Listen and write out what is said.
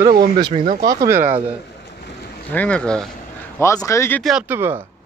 Turib 15 mingdan qoqib beradi. Anaqa. Hozir qayerga ketyapti bu?